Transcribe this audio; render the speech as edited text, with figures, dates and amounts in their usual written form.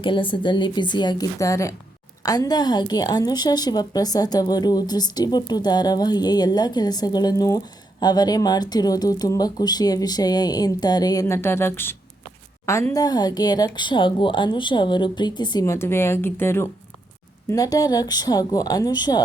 ಕೆಲಸದಲ್ಲಿ ಬ್ಯುಸಿಯಾಗಿದ್ದಾರೆ. ಅಂದಹಾಗೆ ಅನುಷಾ ಶಿವಪ್ರಸಾದ್ ಅವರು ದೃಷ್ಟಿಬೊಟ್ಟು ಧಾರಾವಾಹಿಯ ಎಲ್ಲ ಕೆಲಸಗಳನ್ನು ಅವರೇ ಮಾಡ್ತಿರೋದು ತುಂಬ ಖುಷಿಯ ವಿಷಯ ಎಂತಾರೆ ನಟ ರಕ್ಷ್. ಅಂದಹಾಗೆ ರಕ್ಷ್ ಹಾಗೂ ಅನುಷಾ ಅವರು ಪ್ರೀತಿಸಿ ಮದುವೆಯಾಗಿದ್ದರು. ನಟ ರಕ್ಷ್ ಹಾಗೂ ಅನುಷಾ.